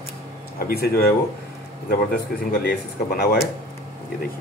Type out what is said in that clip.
अभी से जो है वो ज़बरदस्त किस्म का लेस इसका बना हुआ है, ये देखिए।